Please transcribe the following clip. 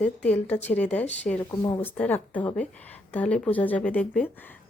তেলটা ছেড়ে দেয় সেরকম অবস্থায় রাখতে হবে, তাহলে বোঝা যাবে দেখবে।